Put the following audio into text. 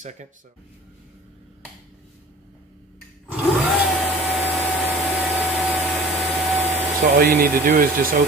Second, so all you need to do is just open.